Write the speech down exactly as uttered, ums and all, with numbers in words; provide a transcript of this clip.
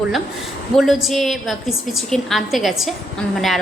বললাম, বললো যে ক্রিসপি চিকেন আনতে গেছে, মানে আর।